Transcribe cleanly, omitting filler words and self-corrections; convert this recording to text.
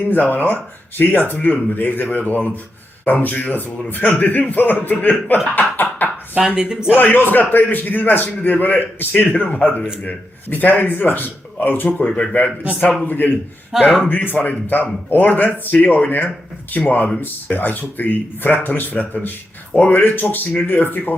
Zaman ama şeyi hatırlıyorum böyle evde böyle dolanıp ben bu çocuğu nasıl bulurum falan dedim falan hatırlıyorum. Ben dedim sana. Ulan Yozgat'taymış gidilmez şimdi diye böyle şeylerim vardı benim yani. Bir tane dizi var. Abi çok komik bak ben İstanbullu Gelin. Ben onun büyük fanıydım, tamam mı? Orada şeyi oynayan kim o abimiz? Ay çok da iyi. Fırat Tanış, Fırat Tanış. O böyle çok sinirli öfke.